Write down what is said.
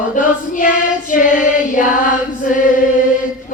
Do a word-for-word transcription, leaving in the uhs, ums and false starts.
Dozniecie jak bzydko.